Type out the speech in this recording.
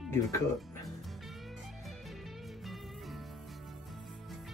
Get a cut.